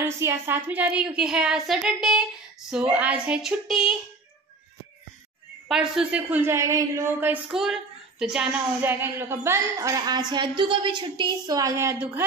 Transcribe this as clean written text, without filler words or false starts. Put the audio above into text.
आरुषि आज साथ में जा रही है क्योंकि है आज सैटरडे, सो आज है छुट्टी। परसों से खुल जाएगा इन लोगों का स्कूल, तो जाना हो जाएगा इन लोगों का बंद। और आज है अद्दू का भी छुट्टी, सो आज है अद्दू घर।